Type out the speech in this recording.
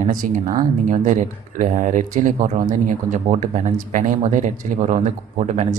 நினச்சிங்கன்னா நீங்கள் வந்து red chilli powder வந்து நீங்கள் கொஞ்சம் போட்டு பெனையும் போதே red chilli powder வந்து போட்டு பெனஞ்சி.